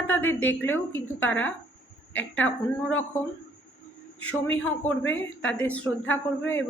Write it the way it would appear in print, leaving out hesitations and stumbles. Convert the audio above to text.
তাদের দেখলেও কিন্তু তারা একটা অন্যরকম সমীহ করবে, তাদের শ্রদ্ধা করবে।